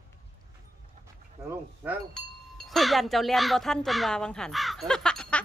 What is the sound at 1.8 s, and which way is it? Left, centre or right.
Speech, centre.